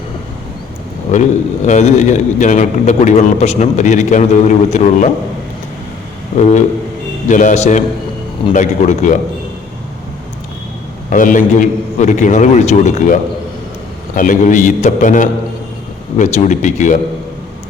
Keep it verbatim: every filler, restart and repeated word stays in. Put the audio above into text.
ഒരു അതായത് ജനങ്ങളുടെ കുടിവെള്ള പ്രശ്നം പരിഹരിക്കാൻ ഉതകുന്ന രൂപത്തിലുള്ള ഒരു ജലാശയം ഉണ്ടാക്കി കൊടുക്കുക. അതല്ലെങ്കിൽ ഒരു കിണർ കുഴിച്ചു കൊടുക്കുക, അല്ലെങ്കിൽ ഒരു ഈത്തപ്പന വെച്ച് പിടിപ്പിക്കുക.